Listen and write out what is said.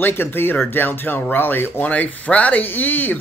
Lincoln Theater, downtown Raleigh, on a Friday Eve.